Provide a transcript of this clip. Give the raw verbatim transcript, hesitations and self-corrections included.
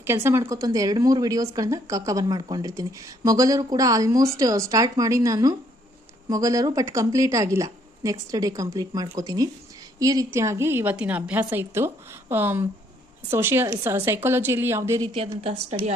ಕೆಲಸ ಮಾಡ್ಕೋತೊಂದು ಎರಡು ಮೂರು ವಿಡಿಯೋಸ್ಗಳನ್ನ ಕವರ್ ಮಾಡ್ಕೊಂಡಿರ್ತೀನಿ. ಮೊಘಲರು ಕೂಡ ಆಲ್ಮೋಸ್ಟ್ ಸ್ಟಾರ್ಟ್ ಮಾಡಿ ನಾನು ಮೊಘಲರು, ಬಟ್ ಕಂಪ್ಲೀಟ್ ಆಗಿಲ್ಲ. Next day complete ಮಾಡ್ಕೋತೀನಿ. ಈ ರೀತಿಯಾಗಿ ಇವತ್ತಿನ ಅಭ್ಯಾಸ ಇತ್ತು. ಸೋಷಿಯಲ್ ಸೈಕಾಲಜಿಯಲ್ಲಿ ಯಾವುದೇ ರೀತಿಯಾದಂತಹ ಸ್ಟಡಿ.